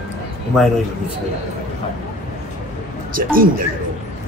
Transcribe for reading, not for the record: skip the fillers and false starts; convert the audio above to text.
お前の今見つめる。じゃあいいんだけど。